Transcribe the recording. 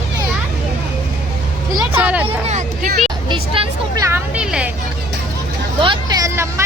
चल आता. किती डिस्टन्स खूप लांब दिलंय, बहुत लंबा.